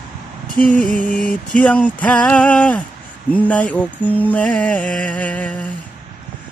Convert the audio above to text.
ที่เที่ยงแท้ ในอกแม่